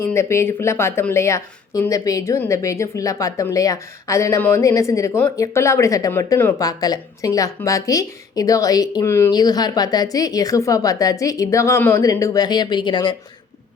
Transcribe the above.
இந்த பேஜ் ஃபுல்லாக பார்த்தோம் இல்லையா? இந்த பேஜும் இந்த பேஜும் ஃபுல்லாக பார்த்தோம் இல்லையா? அதில் நம்ம வந்து என்ன செஞ்சுருக்கோம்? இக்லாபுடைய சட்டம் மட்டும் நம்ம பார்க்கல, சரிங்களா? பாக்கி இதோ இல்ஹார் பார்த்தாச்சு, இஹ்ஃபா பார்த்தாச்சு. இதகாமை வந்து ரெண்டு வகையாக பிரிக்கிறாங்க.